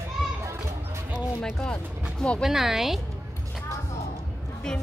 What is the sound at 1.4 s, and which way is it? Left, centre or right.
Speech, centre.